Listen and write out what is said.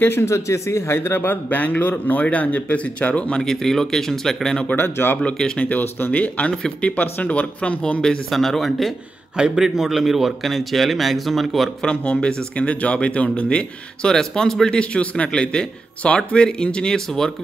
Locations వచ్చేసి హైదరాబాద్, బెంగళూరు, నోయిడా అని చెప్పేసి ఇచ్చారు. మనకి 3 లొకేషన్స్లో ఎక్కడైనా కూడా జాబ్ లొకేషన్ అయితే వస్తుంది. And 50% work from home basis అన్నారు. అంటే హైబ్రిడ్ మోడ్లో మీరు వర్క్ అనేది చేయాలి. మ్యాక్సిమం మనకి work from home basis కిందే జాబ్ అయితే ఉంటుంది. సో రెస్పాన్సిబిలిటీస్ చూసుకున్నట్లయితే software engineers work.